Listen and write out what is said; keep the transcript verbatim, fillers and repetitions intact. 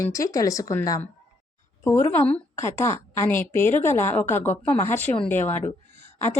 గురించి తెలుసుకుందాం. పూర్వం కథ అనే పేరుగల ఒక గొప్ప మహర్షి ఉండేవాడు. అతను.